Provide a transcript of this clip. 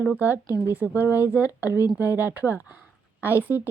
Taluka Timbi supervisor Arvindbhai Rathwa, ICT.